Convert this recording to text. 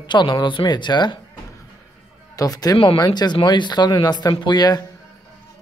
Rozumiecie? To w tym momencie z mojej strony następuje.